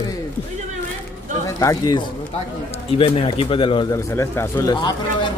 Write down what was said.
Takis. Y venden aquí pues de los celestes azules.